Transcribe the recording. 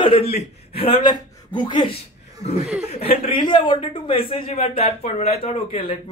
Suddenly, and I'm like, Gukesh. And really I wanted to message him at that point, but I thought, okay, let